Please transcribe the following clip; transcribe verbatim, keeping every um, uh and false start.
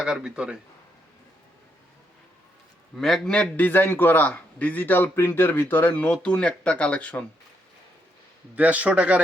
টাকার ভিতরে magnet design করা ডিজিটাল প্রিন্টের ভিতরে নতুন একটা কালেকশন, দেড়শো টাকার।